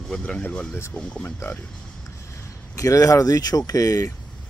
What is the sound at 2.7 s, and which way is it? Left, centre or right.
Speech, left.